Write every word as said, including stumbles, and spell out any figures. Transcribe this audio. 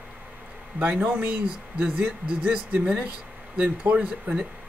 By no means does, it, does this diminish the importance.